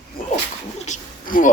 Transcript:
O kurczę.